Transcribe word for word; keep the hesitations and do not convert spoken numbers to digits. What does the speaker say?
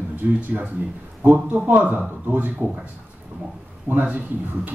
のじゅういちがつにゴッドファーザーと同時公開したんですけども、同じ日に復帰。